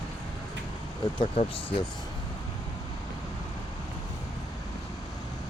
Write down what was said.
Это капздец.